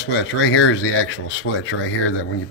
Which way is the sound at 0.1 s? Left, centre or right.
Left.